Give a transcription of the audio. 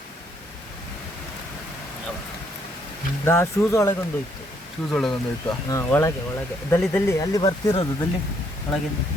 ಆ ಶೂಸ್ ಒಳಗೊಂದು ಇತ್ತು. ಶೂಸ್ ಒಳಗೊಂದು ಇತ್ತಾ? ಹಾಂ, ಒಳಗೆ ಒಳಗೆ, ದಲ್ಲಿ ದಲ್ಲಿ ಅಲ್ಲಿ ಬರ್ತಿರೋದು, ದಲ್ಲಿ ಒಳಗಿಂದ.